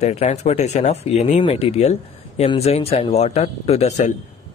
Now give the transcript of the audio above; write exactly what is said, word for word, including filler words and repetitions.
Transportation of any material, enzymes and water to the cell.